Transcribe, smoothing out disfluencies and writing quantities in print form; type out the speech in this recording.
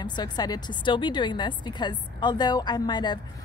I'm so excited to still be doing this because although I might have